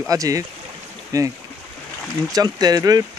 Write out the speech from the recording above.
아직 민장대를.